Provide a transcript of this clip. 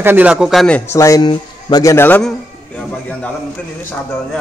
Akan dilakukan nih selain bagian dalam? Ya, bagian dalam mungkin ini sadelnya.